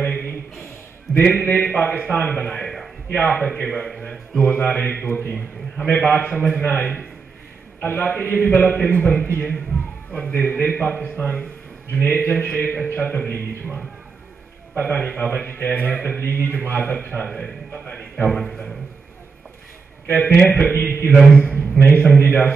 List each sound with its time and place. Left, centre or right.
1.2 s a man's voice: left
2.2 s a man's voice: left
2.6 s a sound: centre
3.1 s a man's voice: left
3.4 s a man's voice: left
4.4 s a man's voice: left
5.9 s a man's voice: left
7.8 s a man's voice: left
14.8 s a man's voice: left
15.4 s a man's voice: left
18.3 s a man's voice: centre
20.2 s a man's voice: left